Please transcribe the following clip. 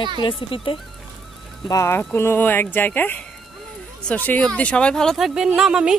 এক রেসিপিতে বা কোনো এক জায়গায়। সো সেই অবধি সবাই ভালো থাকবেন। না মামি।